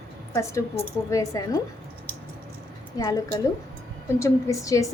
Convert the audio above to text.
First పువ్వు వేసాను, యాలకులు కొంచెం ట్విస్ట్ చేసి.